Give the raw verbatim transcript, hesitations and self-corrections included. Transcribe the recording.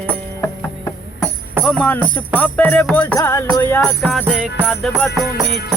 ও মানুষ পাপের বোঝা লইয়া কাঁধে, কাঁদবা তুমি।